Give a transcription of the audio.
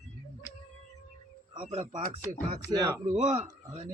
આપણા પાક છે, પાક છે આપણું હો. હવે.